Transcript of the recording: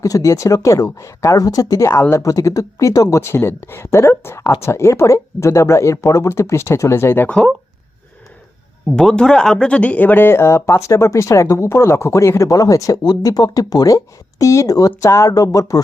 কিছু দিয়েছিল কেন? কারণ হচ্ছে তিনি আল্লাহর প্রতি কিন্তু কৃতজ্ঞ ছিলেন, তাই না? আচ্ছা, এরপরে যদি আমরা এর পরবর্তী পৃষ্ঠায় চলে যাই, দেখো বন্ধুরা, আমরা যদি এবারে 5 নম্বর পৃষ্ঠার একদম উপরে লক্ষ্য করি, এখানে বলা হয়েছে উদ্দীপকটি পড়ে 3 ও 4 নম্বর।